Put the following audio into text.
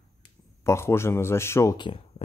Похожи на защелки.